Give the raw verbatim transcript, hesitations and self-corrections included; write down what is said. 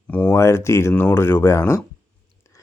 മൂവായിരത്തി ഇരുന്നൂറ് രൂപയാണ്.